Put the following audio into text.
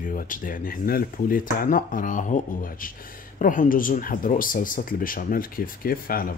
واجد، يعني هنا ال poulet تاعنا راهو واجد. نروحو ندوزو نحضروا صلصة البيشاميل كيف كيف على.